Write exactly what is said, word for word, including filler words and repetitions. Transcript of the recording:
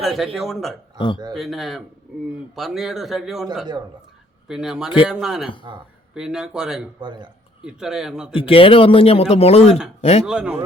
ശല്യമുണ്ട്, പിന്നെ ഉം, പന്നിയുടെ ശല്യമുണ്ട്, പിന്നെ മലയണ്ണാന്, പിന്നെ കുരങ്ങ്, ഇത്ര എണ്ണത്തിന്റെ. ഈ കേഴ വന്നു കഴിഞ്ഞാൽ മൊത്തം മുളക് ഏ മുള്ളനുണ്ട്.